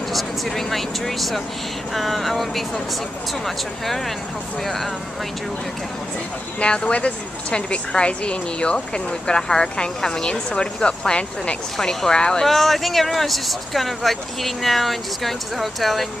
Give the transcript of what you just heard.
Just considering my injury, so I won't be focusing too much on her, and hopefully my injury will be okay. Now, the weather's turned a bit crazy in New York and we've got a hurricane coming in, so what have you got planned for the next 24 hours? Well, I think everyone's just kind of like eating now and just going to the hotel and